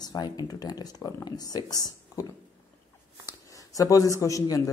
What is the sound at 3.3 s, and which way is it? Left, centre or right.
Speech, centre.